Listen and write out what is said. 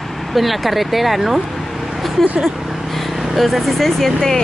En la carretera, ¿no? O sea, sí se siente.